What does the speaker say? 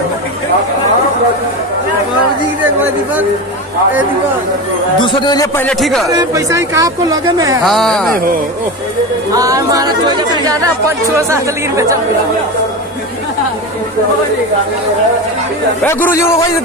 200 दे पहले, ठीक है। पैसा ही का आपको लगे में है। हाँ। हमारा तो जाना 5-6 7 लेकिन बेचा। ए गुरुजी।